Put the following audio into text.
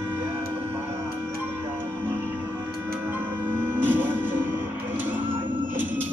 Yeah, the fire on Crenshaw.